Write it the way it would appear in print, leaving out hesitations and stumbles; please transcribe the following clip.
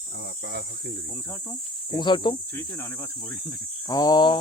아까 학생들이. 봉사활동? 봉사활동? 저희 때는 안 해봐서 모르겠는데. 아.